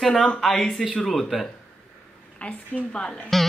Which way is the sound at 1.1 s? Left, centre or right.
Centre.